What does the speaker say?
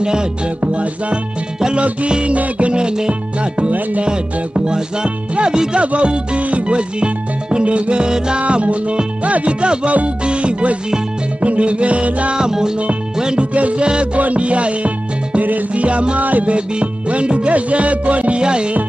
Tuendete kuwaza kyalo kine kinene na tuendete kuwaza twavika vau Kibwezi nunduvela muno twavika vau Kibwezi nunduvela muno wendukeze kondiae Teresia my baby wendukeze kondiae.